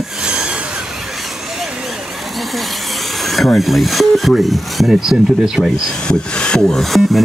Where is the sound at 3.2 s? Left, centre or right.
Centre.